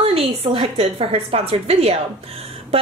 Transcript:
Melanie selected for her sponsored video. But